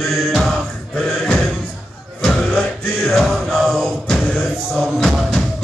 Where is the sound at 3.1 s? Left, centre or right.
Centre.